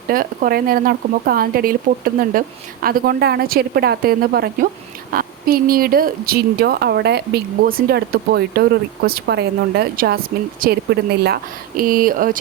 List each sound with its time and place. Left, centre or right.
0.1 s a woman's voice: right
2.8 s a woman's voice: right